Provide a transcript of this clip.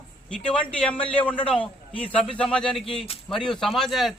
ఇటువంటి ఎమ్మెల్యే ఉండడం ఈ సభ్య సమాజానికి మరియు సమాజ.